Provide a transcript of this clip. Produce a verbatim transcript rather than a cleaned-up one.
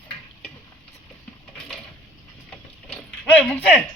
ಏ ಮುಗ್ಸೆ.